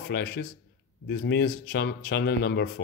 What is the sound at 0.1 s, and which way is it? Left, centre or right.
Speech, left.